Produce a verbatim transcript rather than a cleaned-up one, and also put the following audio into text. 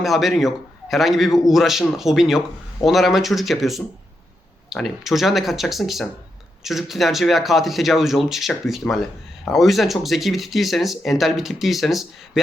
Bir haberin yok. Herhangi bir uğraşın, hobin yok. Ona rağmen çocuk yapıyorsun. Hani çocuğa ne katacaksın ki sen? Çocuk tinerci veya katil, tecavüzcü olup çıkacak büyük ihtimalle. Yani o yüzden çok zeki bir tip değilseniz, entel bir tip değilseniz ve